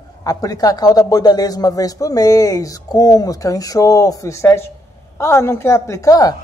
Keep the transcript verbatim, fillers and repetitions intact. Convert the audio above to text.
Aplicar calda bordaleza uma vez por mês, cumos, que é o enxofre, sete. Ah, não quer aplicar?